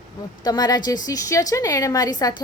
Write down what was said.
તમારા જે શિષ્ય છે ને, એણે મારી સાથે.